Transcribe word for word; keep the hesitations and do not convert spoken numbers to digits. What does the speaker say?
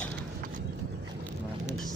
Mga guys.